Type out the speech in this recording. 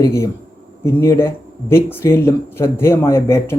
വരികയും പിന്നീട് ബിഗ് സ്ക്രീനിലും ശ്രദ്ധേയമായ വേഷങ്ങൾ.